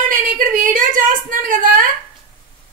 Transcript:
నేను ఇక్కడ వీడియో చేస్తున్నాను కదా.